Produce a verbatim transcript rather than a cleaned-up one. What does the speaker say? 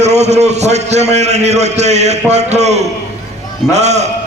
రోజులు స్వచ్ఛమైన నీరు వచ్చే ఏర్పాట్లు నా.